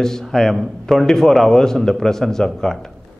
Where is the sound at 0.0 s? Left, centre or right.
Centre.